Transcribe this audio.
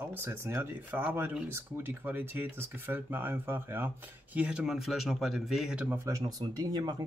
Aussetzen, ja. Die Verarbeitung ist gut, die Qualität, das gefällt mir einfach, ja. Hier hätte man vielleicht noch bei dem W, hätte man vielleicht noch so ein Ding hier machen